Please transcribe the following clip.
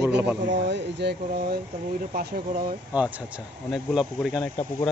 পুকুরগুলো পালানো হয়। এই জায়গায় করা হয়, তারপর ওইটার পাশে করা হয়। আচ্ছা আচ্ছা, অনেকগুলা পুকুর। এখানে একটা পুকুর।